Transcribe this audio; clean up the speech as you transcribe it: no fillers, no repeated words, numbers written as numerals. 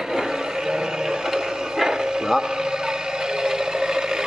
Đó.